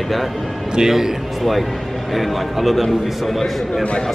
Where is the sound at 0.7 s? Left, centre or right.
Centre.